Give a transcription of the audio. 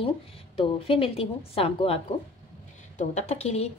हूँ। तो फिर मिलती हूँ शाम को आपको, तो तब तक के लिए।